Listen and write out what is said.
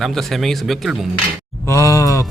남자 3명이서 몇 개를 먹는 거야? 와.